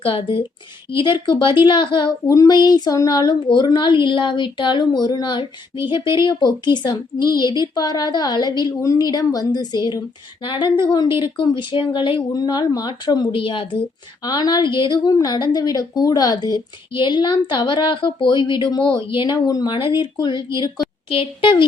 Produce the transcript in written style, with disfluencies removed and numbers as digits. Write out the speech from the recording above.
இருக்காது. இதற்கு பதிலாக உண்மையை சொன்னாலும் ஒரு நாள் இல்லாவிட்டாலும் ஒரு நாள் மிகப்பெரிய பொக்கிஷம் நீ எதிர்பாராத அளவில் உன்னிடம் வந்து சேரும். நடந்து கொண்டிருக்கும் விஷயங்களை உன்னால் மாற்ற முடியாது. ஆனால் எதுவும் நடந்துவிடக் கூடாது, எல்லாம் தவறாக போய்விடுமோ என உன் மனதிற்குள் இருக்கும் கெட்ட.